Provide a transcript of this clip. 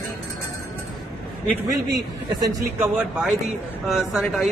It will be essentially covered by the sanitized.